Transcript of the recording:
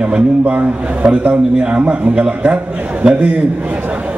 Yang menyumbang pada tahun ini amat menggalakkan. Jadi.